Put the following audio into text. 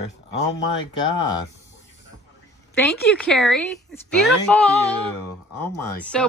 Oh my God. Thank you, Carrie. It's beautiful. Thank you. Oh my So